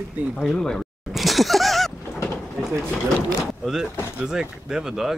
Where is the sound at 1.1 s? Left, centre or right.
Centre.